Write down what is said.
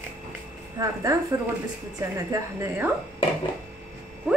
هكذا نفرغوا البسكويت تاعنا كاع هنايا.